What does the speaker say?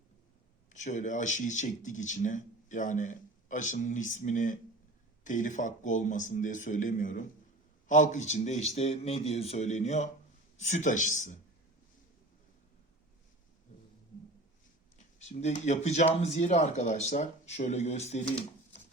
Şöyle aşıyı çektik içine. Yani aşının ismini telif hakkı olmasın diye söylemiyorum. Halk içinde işte ne diye söyleniyor? Süt aşısı. Şimdi yapacağımız yeri arkadaşlar şöyle göstereyim.